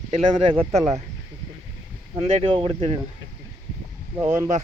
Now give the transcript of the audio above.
ಇಲ್ಲಾಂದರೆ ಗೊತ್ತಲ್ಲ, ಒಂದೇಟಿಗೆ ಹೋಗ್ಬಿಡ್ತೀನಿ ನೀನು. ಬಾ, ಓನ್ ಬಾ.